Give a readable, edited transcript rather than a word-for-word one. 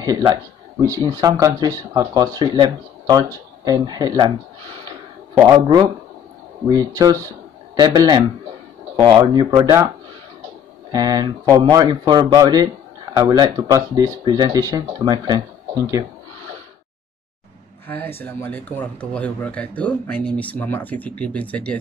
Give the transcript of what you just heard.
Headlights, which in some countries are called street lamps, torch, and headlamps. For our group, we chose table lamp for our new product, and for more info about it, I would like to pass this presentation to my friend. Thank you. Hi, Assalamualaikum warahmatullahi wabarakatuh. My name is Muhammad Afiq Fikri bin Sadia.